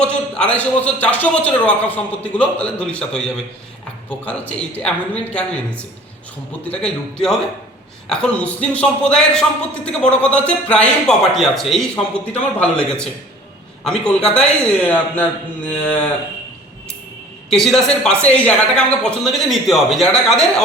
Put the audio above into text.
বছর, 250 বছর, 400 বছরের ওয়াকফ সম্পত্তিগুলো তাহলে ধূলিসাৎ হয়ে যাবে। এক প্রকার হচ্ছে এইটা অ্যামেন্ডমেন্ট কেন এনেছে? সম্পত্তিটাকে লুটতে হবে। এখন মুসলিম সম্প্রদায়ের সম্পত্তির থেকে বড় কথা হচ্ছে প্রাইম প্রপার্টি আছে, এই সম্পত্তিটা আমার ভালো লেগেছে। আমি কলকাতায় আপনার কেশিদাসের পাশে এই জায়গাটাকে আমাকে পছন্দ হয়েছে, নিতে হবে। জায়গাটা কাদের?